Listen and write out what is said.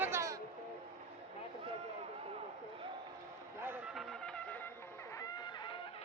महाप्रसादाचे आयोजन करीत असतो. यावर्षी जगद्गुरू.